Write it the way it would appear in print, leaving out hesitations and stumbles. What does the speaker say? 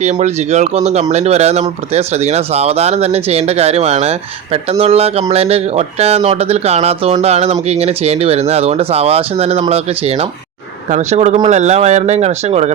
ചെയ്യുമ്പോൾ ജിഗുകൾക്കൊന്നും കംപ്ലൈൻറ്റ് വരാതെ നമ്മൾ പ്രത്യേകം ശ്രദ്ധിക്കണം. സാവധാനം തന്നെ ചെയ്യേണ്ട കാര്യമാണ്. പെട്ടെന്നുള്ള കംപ്ലൈൻറ്റ് ഒറ്റ നോട്ടത്തിൽ കാണാത്തതുകൊണ്ടാണ് നമുക്ക് ഇങ്ങനെ ചെയ്യേണ്ടി വരുന്നത്. അതുകൊണ്ട് സാവകാശം തന്നെ നമ്മളതൊക്കെ ചെയ്യണം. കണക്ഷൻ കൊടുക്കുമ്പോൾ എല്ലാ വയറിന്റെയും കണക്ഷൻ കൊടുക്കണം.